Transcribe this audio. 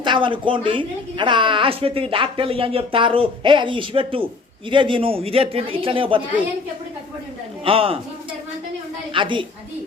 అనుకోండి, అక్కడ ఆసుపత్రి డాక్టర్లు ఏం చెప్తారు? ఏ అది ఇసిపెట్టు, ఇదే తిను, ఇదే తిను, ఇట్లనే బతుకు. న్యాయానికి ఎప్పుడు కట్టుబడి ఉండాలి. నీతి ధర్మాంతోనే ఉండాలి. అది. అది.